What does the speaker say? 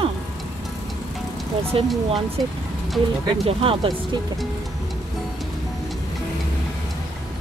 Person who wants it will enjoy. हाँ, बस ठीक है।